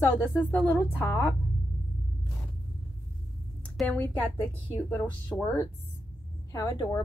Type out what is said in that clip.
So this is the little top. Then we've got the cute little shorts. How adorable.